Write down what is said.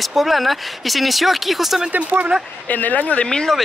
Poblana y se inició aquí justamente en Puebla en el año de